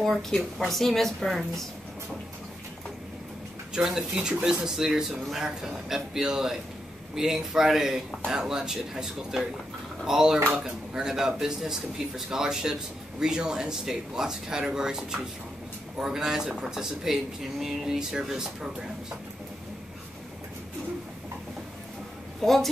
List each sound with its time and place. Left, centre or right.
0.6 s a woman's voice: centre
4.1 s speech: centre
22.4 s a woman's voice: centre